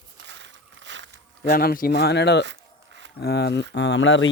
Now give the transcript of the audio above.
ഇതാണ് നമ്മുടെ ഷിമാനോയുടെ നമ്മളെ.